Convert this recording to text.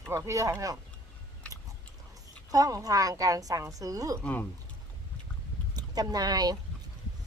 บอกพี่ค่ะพี่น้องช่องทางการสั่งซื้อ อืม จำหน่าย